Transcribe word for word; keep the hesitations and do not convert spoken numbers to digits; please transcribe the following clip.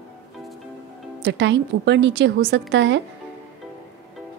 तो टाइम ऊपर नीचे हो सकता है।